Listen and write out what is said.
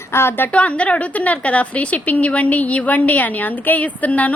That అందరూ అడుగుతున్నారు కదా, ఫ్రీ షిప్పింగ్ ఇవ్వండి ఇవ్వండి అని, అందుకే ఇస్తున్నాను.